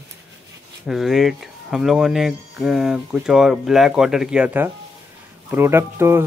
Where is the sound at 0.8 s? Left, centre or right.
Centre.